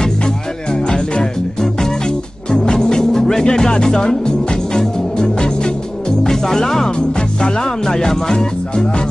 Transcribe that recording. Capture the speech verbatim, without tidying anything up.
Haile, Haile. Reggae Godson. Salam, salam Nayaman. Salam.